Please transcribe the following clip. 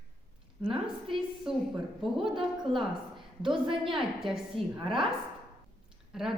Настрій супер, погода клас. До заняття всі гаразд? Рада.